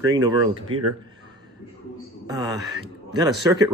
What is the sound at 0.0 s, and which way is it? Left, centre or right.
Speech, centre.